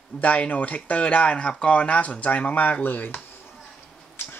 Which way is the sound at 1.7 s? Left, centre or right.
Left.